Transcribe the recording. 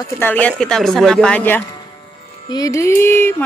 Kita lihat kita pesan apa aja. Ini.